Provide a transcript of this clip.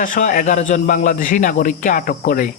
সহ 11 জন বাংলাদেশি নাগরিককে আটক করে।